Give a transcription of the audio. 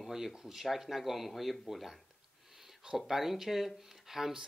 های کوچک، نه گام های بلند. خب، برای اینکه.